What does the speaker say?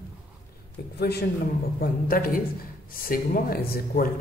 Equation number 1, that is sigma is equal